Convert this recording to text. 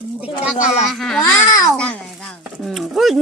Wow. Good.